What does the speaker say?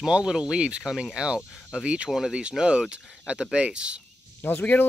Small little leaves coming out of each one of these nodes at the base. Now, as we get a